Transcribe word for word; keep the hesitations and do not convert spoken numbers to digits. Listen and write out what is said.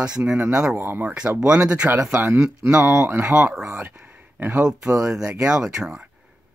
And then another Walmart, because I wanted to try to find Gnaw and Hot Rod, and hopefully that Galvatron.